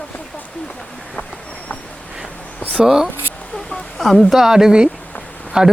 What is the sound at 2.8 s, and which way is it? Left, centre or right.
Speech, centre.